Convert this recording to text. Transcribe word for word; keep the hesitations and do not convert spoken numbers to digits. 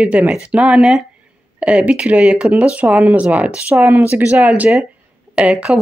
Bir demet nane, bir kilo yakında soğanımız vardı. Soğanımızı güzelce kavurduk.